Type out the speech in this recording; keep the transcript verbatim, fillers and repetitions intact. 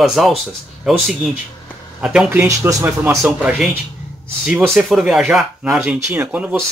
Alças é o seguinte, até um cliente trouxe uma informação pra gente. Se você for viajar na Argentina, quando você